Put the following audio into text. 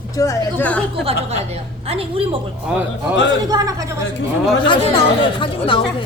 좋아요, 이거 먹을 거 가져가야 돼요. 아니, 우리 먹을 거. 교수님 이거 하나 가져가시면 돼요. 가지고 나오세요. 가지고 나오세요.